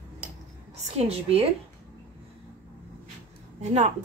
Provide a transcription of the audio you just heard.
سكينجبير، هنا.